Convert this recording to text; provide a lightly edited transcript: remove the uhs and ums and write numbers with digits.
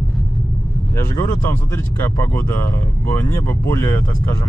Я же говорю, там, смотрите, какая погода. Небо более, так скажем,